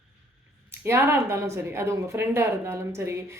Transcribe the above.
யாராக இருந்தாலும் சரி, அது உங்கள் ஃப்ரெண்டாக இருந்தாலும் சரி.